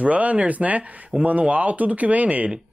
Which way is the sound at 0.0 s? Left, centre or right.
Right.